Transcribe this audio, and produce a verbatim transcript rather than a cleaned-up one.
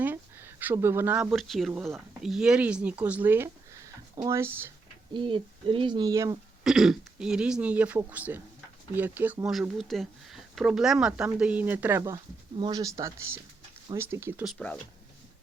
Щоб вона абортірувала. Є різні козли, ось, і різні є, і різні є фокуси, в яких може бути проблема там, де їй не треба, може статися. Ось такі то справи.